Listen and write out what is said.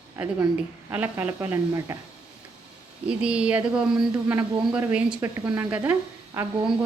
అదిగోండి అలా కలపాలన్నమాట. ఇది అదిగో ముందు మన గోంగూర వేయించి పెట్టుకున్నాం కదా, ఆ గోంగూర.